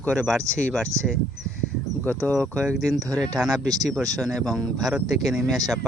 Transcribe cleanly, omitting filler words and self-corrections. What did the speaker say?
করে বাড়ছেই বাড়ছে। গত কয়েকদিন ধরে টানা বৃষ্টি বর্ষণ এবং ভারত থেকে নেমে আসা।